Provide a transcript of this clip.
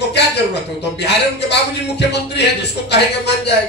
क्या जरूरत है? तो बिहार उनके बाबूजी मुख्यमंत्री हैं, जिसको कहेंगे मान जाएगा।